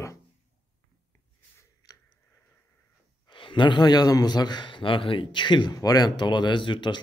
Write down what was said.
Narxiga keladigan bo'lsak, narxi ikki xil variantda bo'ladi, aziz yurtdoshlar.